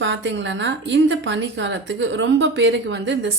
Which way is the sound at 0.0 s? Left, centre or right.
Right.